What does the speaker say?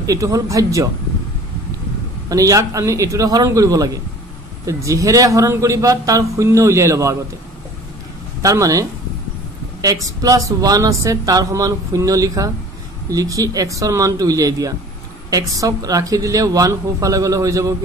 এইটো হ'ল ভাজ্য, মানে ইয়াক আমি এইটোৰে হৰণ কৰিব লাগে। যিহেৰে হৰণ কৰিবা তাৰ শূন্য উলিয়াই ল'বা আগতে। তাৰ মানে x plus 1 আছে, তাৰ সমান শূন্য লিখা, লিখি এক্সৰ মানটো উলিয়াই দিয়া। এক্সক ৰাখি দিলে 1 সোঁফালে গ'লে হৈ যাব।